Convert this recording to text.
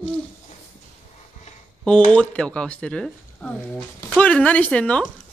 おーってお顔してる。トイレで何してんの？